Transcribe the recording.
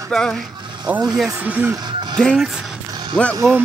Oh yes indeed. Dance. Let Lil